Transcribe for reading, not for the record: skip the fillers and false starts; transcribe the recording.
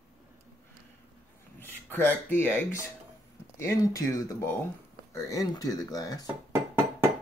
Just crack the eggs into the bowl or into the glass.